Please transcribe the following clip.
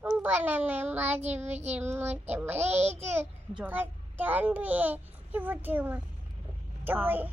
বানানা মাঝে মাঝে মধ্যে মানে এই যে। জল।